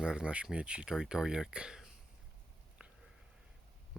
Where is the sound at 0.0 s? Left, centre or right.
Right.